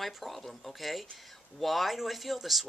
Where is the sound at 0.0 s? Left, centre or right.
Centre.